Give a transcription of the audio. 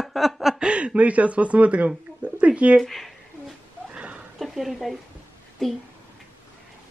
Ну и сейчас посмотрим. Такие. Кто первый дарит? Ты.